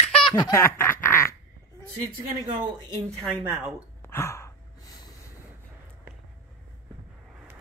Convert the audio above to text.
Sid's gonna go in timeout.